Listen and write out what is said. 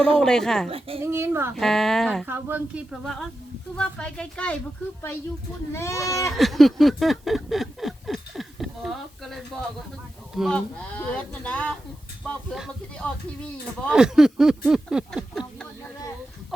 โลกเลยค่ะ ได้ยินบ่ ค่ะ เขาเบิ่งคลิปเพราะว่าอ๋อคือว่าไปใกล้ๆบ่คือไปอยู่พุ่นแน่ บอกก็เลยบอกว่าบอกเพื่อนนะบอกเพื่อนมาคิดได้ออกทีวีนะบอก ออกหมดนั่นแหละ